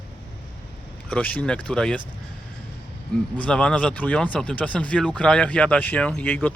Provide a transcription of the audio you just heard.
Roślinę, która jest uznawana za trującą. Tymczasem w wielu krajach jada się jej.